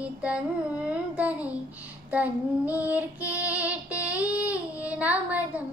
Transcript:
தந்தனை தண்ணீர் கேட்டேன் அமர்தம்.